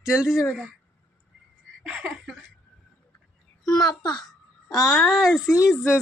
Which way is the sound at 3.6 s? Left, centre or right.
Left.